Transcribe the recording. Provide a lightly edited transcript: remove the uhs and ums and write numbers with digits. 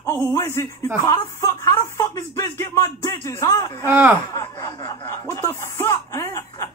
Oh, who is it? You how the fuck this bitch get my digits, huh? What the fuck, man?